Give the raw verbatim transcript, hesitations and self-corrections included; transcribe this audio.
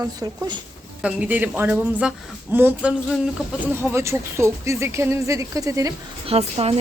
Sonra koş. Bakalım gidelim arabamıza. Montlarınızın önünü kapatın. Hava çok soğuk. Biz de kendimize dikkat edelim. Hastane.